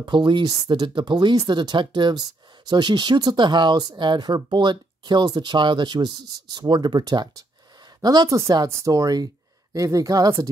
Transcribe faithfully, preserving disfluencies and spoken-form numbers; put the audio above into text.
Police, the, the police, the detectives. So she shoots at the house, and her bullet kills the child that she was sworn to protect. Now, that's a sad story. And you think, oh, that's a